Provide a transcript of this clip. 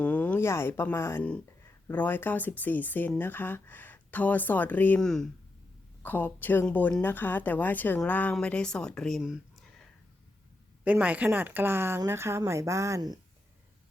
งใหญ่ประมาณ 194 เซนนะคะ ทอสอดริม ขอบเชิงบนนะคะ แต่ว่าเชิงล่างไม่ได้สอดริม เป็นไหมขนาดกลางนะคะ ไหมบ้าน